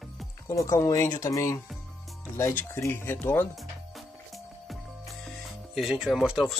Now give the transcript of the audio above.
Vou colocar um Angel também LED Cree redondo. E a gente vai mostrar o